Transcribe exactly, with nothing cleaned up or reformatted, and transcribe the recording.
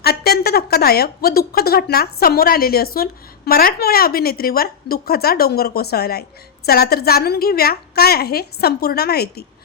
अत्यंत धक्कादायक व दुःखद घटना समोर आलेली असून मराठमोळ्या अभिनेत्रीवर दुःखाचा डोंगर कोसळलाय. चला तर जाणून घेऊया काय आहे संपूर्ण माहिती.